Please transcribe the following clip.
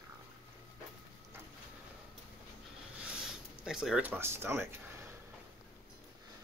Actually hurts my stomach.